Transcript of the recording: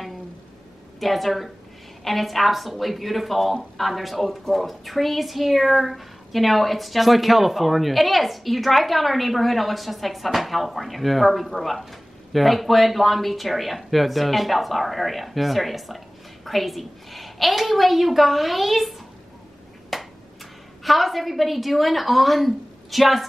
Desert, and it's absolutely beautiful. There's old growth trees here. You know, it's just It's like beautiful. California. It is. You drive down our neighborhood, it looks just like Southern California, where we grew up. Yeah. Lakewood, Long Beach area. Yeah, it does. And Bellflower area. Yeah. Seriously. Crazy. Anyway, you guys, how's everybody doing on just